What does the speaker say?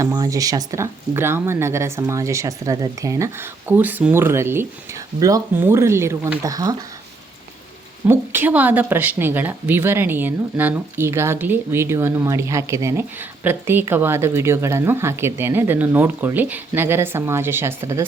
ಸಮಾಜಶಾಸ್ತ್ರ, ಗ್ರಾಮ ನಗರ ಸಮಾಜಶಾಸ್ತ್ರದ ಅಧ್ಯಯನ course 3ರಲ್ಲಿ block 3ರಲ್ಲಿರುವಂತಹ ಮುಖ್ಯವಾದ ಪ್ರಶ್ನೆಗಳ ವಿವರಣೆಯನ್ನು ನಾನು ಈಗಾಗಲೇ ವಿಡಿಯೋವನ್ನು ಮಾಡಿ ಹಾಕಿದ್ದೇನೆ. ಪ್ರತ್ಯೇಕವಾದ ವಿಡಿಯೋಗಳನ್ನು ಹಾಕಿದ್ದೇನೆ, ಅದನ್ನು ನೋಡಿಕೊಳ್ಳಿ. ನಗರ ಸಮಾಜಶಾಸ್ತ್ರದ.